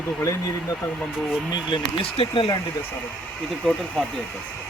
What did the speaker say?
ಹೊಳೆ ನೀರಿಂದ ತಗೊಂಬಂದು ಒಮ್ಮಿಗ್ಲೇನೆ ಎಷ್ಟು ಎಕರೆ ಲ್ಯಾಂಡ್ ಇದೆ ಸರ್? ಇದು ಟೋಟಲ್ 40 ಏಕರ್ಸ್.